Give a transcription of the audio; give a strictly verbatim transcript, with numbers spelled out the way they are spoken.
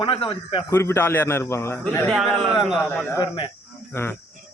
ஒன்றா வச்சு பேச. குறிப்பிட்ட ஆள் யாருன்னா இருப்பாங்களா? மொத்த பேருமே. ஆ.